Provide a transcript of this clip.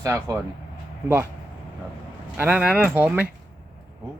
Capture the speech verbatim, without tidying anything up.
ซาคอน บ่ ครับ อันนั้นอันนั้นหอมไหม โอ้